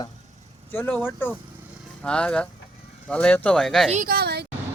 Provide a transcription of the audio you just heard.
चलो वटो. हा का, चला येतो भाई काय. ठीक आहे भाई.